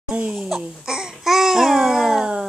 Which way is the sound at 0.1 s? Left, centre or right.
Centre.